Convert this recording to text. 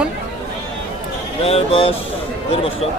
এর বয়স 1.5 বছর।